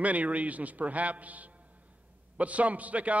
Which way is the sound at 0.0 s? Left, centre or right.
Right.